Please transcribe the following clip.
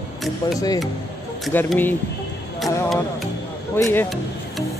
ऊपर से गर्मी और वही है।